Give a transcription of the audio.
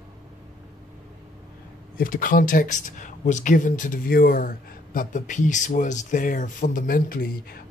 If the context was given to the viewer that the piece was there fundamentally